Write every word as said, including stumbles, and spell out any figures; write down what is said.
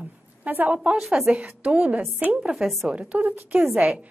Mas ela pode fazer tudo assim, professora? Tudo o que quiser.